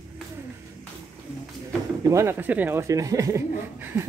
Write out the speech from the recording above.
Di mana kasirnya? Oh, sini.